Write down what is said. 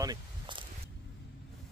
Funny.